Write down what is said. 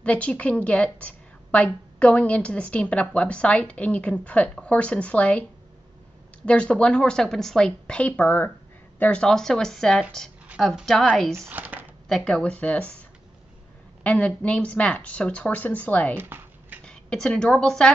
That you can get by going into the Stampin' Up! Website, and you can put horse and sleigh. There's the One Horse Open Sleigh paper. There's also a set of dies that go with this, and the names match, so it's horse and sleigh. It's an adorable set.